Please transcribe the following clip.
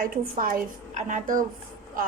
To find another.